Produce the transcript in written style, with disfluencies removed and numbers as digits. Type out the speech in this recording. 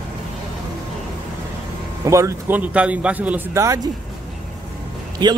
Um barulho quando tá em baixa velocidade. E a